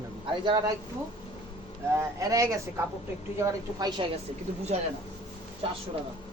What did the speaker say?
আর এই জায়গাটা একটু এড়ায় গেছে কাপড়টা, একটু জায়গাটা একটু ফাইসা গেছে, কিন্তু বোঝা যায় না। 400 টাকা।